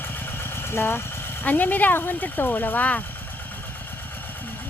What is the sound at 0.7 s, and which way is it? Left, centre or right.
Speech, left.